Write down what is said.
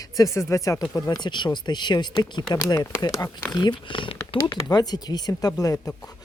Це все з 20 по 26. Ще ось такі таблетки Актив. Тут 28 таблеток.